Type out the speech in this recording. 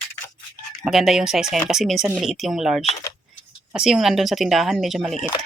Maganda yung size ngayon kasi minsan maliit yung large. Kasi yung nandun sa tindahan medyo maliit.